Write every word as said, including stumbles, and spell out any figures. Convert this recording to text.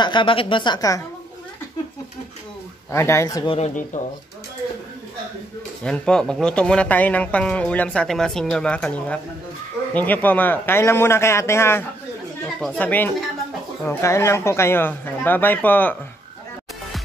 Ka, bakit basa ka? Ah, dahil siguro dito, oh. Yan po, magluto muna tayo ng pang-ulam sa ating mga senior, mga kalingap. Thank you po, ma. Kain lang muna kay ate, ha. Opo, sabihin, oh, kain lang po kayo. Bye-bye po.